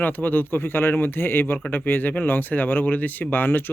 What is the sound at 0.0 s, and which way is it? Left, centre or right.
Speech, left.